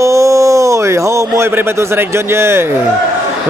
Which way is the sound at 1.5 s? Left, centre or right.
Right.